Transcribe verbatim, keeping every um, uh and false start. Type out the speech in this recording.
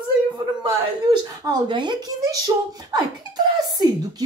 Em vermelhos. Alguém aqui deixou. Ai, quem terá sido que